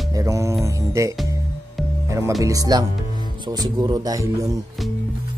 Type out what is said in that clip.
Merong hindi. Merong mabilis lang. So siguro dahil yun.